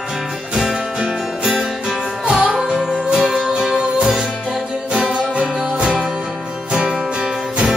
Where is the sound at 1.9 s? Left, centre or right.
Centre.